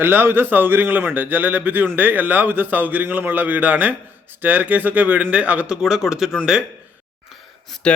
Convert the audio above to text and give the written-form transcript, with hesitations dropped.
എല്ലാവിധ സൗകര്യങ്ങളുമുണ്ട്. ജലലഭ്യതയുണ്ട്. എല്ലാവിധ സൗകര്യങ്ങളുമുള്ള വീടാണ്. സ്റ്റെയർ കേസൊക്കെ വീടിന്റെ അകത്തു കൂടെ കൊടുത്തിട്ടുണ്ട്.